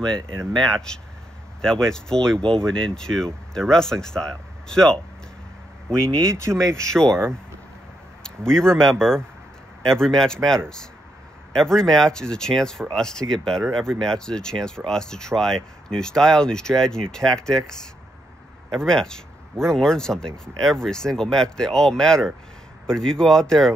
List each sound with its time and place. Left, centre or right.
0.6 s speech: centre
6.2 s speech: right
6.8 s speech: centre
8.2 s speech: centre